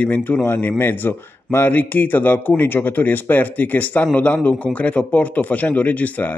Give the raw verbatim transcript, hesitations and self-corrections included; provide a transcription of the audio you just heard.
Ventuno anni e mezzo, ma arricchita da alcuni giocatori esperti che stanno dando un concreto apporto facendo registrare.